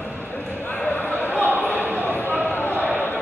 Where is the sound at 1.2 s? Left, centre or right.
Left.